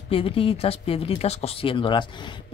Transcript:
Piedritas, piedritas, cosiéndolas.